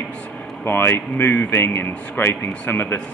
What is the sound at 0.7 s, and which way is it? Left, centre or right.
Speech, left.